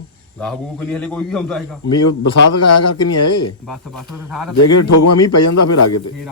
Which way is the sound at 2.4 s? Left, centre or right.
Left.